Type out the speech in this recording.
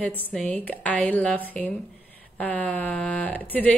Pet snake. I love him. Today.